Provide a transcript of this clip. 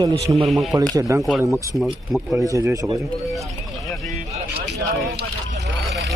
40 number મગફળી છે, ડંકવાળી મગફળી છે, જોઈ શકો છો.